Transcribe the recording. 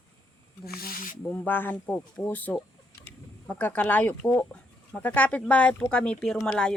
Bombahan. Bombahan po, puso. Magkakalayo po. Magkakapit bahay po kami pero malayo.